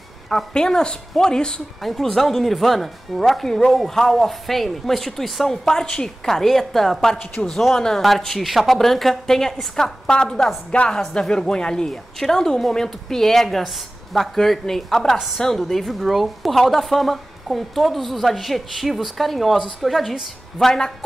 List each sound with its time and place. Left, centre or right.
0.5 s a woman's voice: centre
20.5 s a woman's voice: centre